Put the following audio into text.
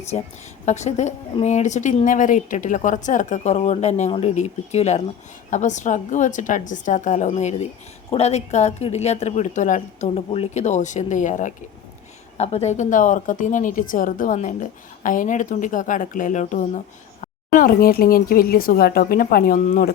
പക്ഷേ ഇത് മേടിച്ചിട്ട് ഇന്നേ വരെ ഇട്ടിട്ടില്ല. കുറച്ച് ഇറക്കക്കുറവ് കൊണ്ട് എന്നെ കൊണ്ട് ഇടിയിപ്പിക്കൂലായിരുന്നു. അപ്പോൾ സ്ട്രഗ് വെച്ചിട്ട് അഡ്ജസ്റ്റ് ആക്കാമല്ലോ എന്ന് കരുതി. കൂടാതെ ഇക്കാക്ക് ഇഡ്ഡലി അത്ര പിടുത്തമില്ലാത്തതുകൊണ്ട് പുള്ളിക്ക് ദോശയും തയ്യാറാക്കി. അപ്പോഴത്തേക്കും എന്താ ഉറക്കത്തിൽ നിന്ന് എണീറ്റ് ചെറുത് വന്നിട്ടുണ്ട്. അതിനെടുത്തുകൊണ്ട് ഇക്കാക്ക അടുക്കളയിലോട്ട് വന്നു. ഉറങ്ങിയിട്ടില്ലെങ്കിൽ എനിക്ക് വലിയ സുഖമാട്ടോ, പിന്നെ പണിയൊന്നും.